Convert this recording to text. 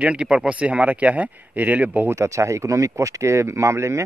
की पर्पज़ से हमारा क्या है, ये रेलवे बहुत अच्छा है इकोनॉमिक कॉस्ट के मामले में।